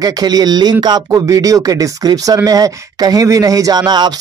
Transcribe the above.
के खेलिए। लिंक आपको वीडियो के डिस्क्रिप्शन में है, कहीं भी नहीं जाना, आप।